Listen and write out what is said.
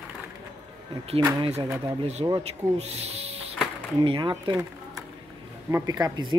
Aqui mais HW Exóticos, um Miata, uma picapezinha.